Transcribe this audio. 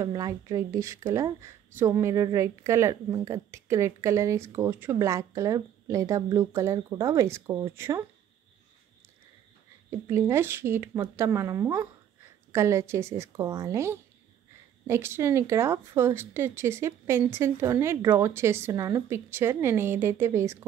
Light reddish colour. So మీరు red colour ఇంకా thick red colour వేసుకోవచ్చు, బ్లాక్ colour లేదా బ్లూ కలర్ కూడా వేసుకోవచ్చు. ఇప్పుడు ఇలా షీట్ మొత్తం మనము కలర్ చేసేసుకోవాలి. నెక్స్ట్ నేను ఇక్కడ ఫస్ట్ వచ్చేసి పెన్సిల్తోనే డ్రా చేస్తున్నాను పిక్చర్. నేను ఏదైతే వేసుకో.